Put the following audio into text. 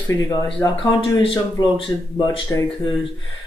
Video guys, I can't do some vlogs much today because